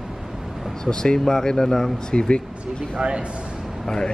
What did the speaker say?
So same makina ng Civic. Civic RS. RS.